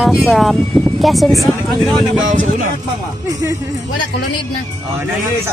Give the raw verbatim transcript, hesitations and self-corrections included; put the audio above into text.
From Quezon City. Wala, kulunid na. Oh,